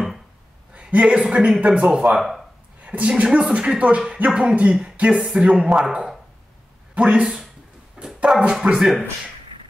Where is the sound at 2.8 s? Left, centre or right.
Right.